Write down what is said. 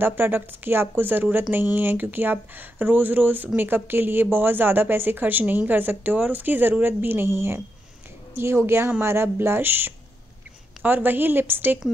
Products की आपको ज़रूरत नहीं है, क्योंकि आप रोज़ रोज़ मेकअप के लिए बहुत ज़्यादा पैसे खर्च नहीं कर सकते हो और उसकी ज़रूरत भी नहीं है। ये हो गया हमारा ब्लश। और वही लिपस्टिक।